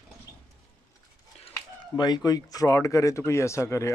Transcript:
भाई कोई फ्रॉड करे तो कोई ऐसा करे।